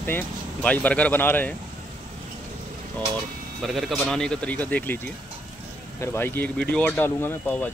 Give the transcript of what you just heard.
हैं भाई बर्गर बना रहे हैं और बर्गर का बनाने का तरीका देख लीजिए। फिर भाई की एक वीडियो और डालूंगा मैं पाव भाजी।